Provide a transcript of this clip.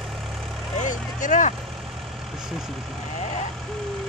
Eh, kira.